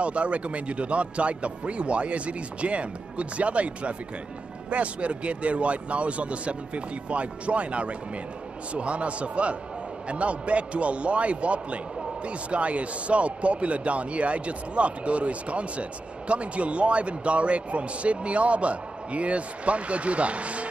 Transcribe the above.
I recommend you do not take the freeway as it is jammed. Kuch zyada hi traffic hai. Best way to get there right now is on the 7:55 train, I recommend. Suhana Safar. And now back to a live uplink. This guy is so popular down here, I just love to go to his concerts. Coming to you live and direct from Sydney Harbour, here's Pankaj Udhas.